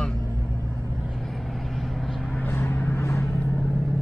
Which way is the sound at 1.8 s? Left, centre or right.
Centre.